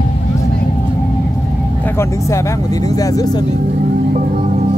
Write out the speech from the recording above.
Các con đứng xa bác một tí, đứng ra giữa sân đi.